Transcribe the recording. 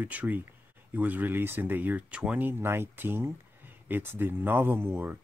3. It was released in the year 2019. It's the Novamore.